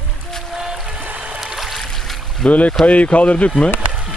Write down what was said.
Böyle kayayı kaldırdık mı?